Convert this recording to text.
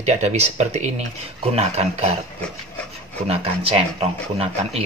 Tidak ada whisk seperti ini, gunakan garpu, gunakan centong, gunakan